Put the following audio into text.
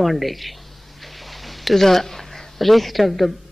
Bondage to the wrist of the